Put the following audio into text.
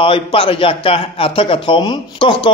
យបរិយាកាសអធិកអធមកុះក។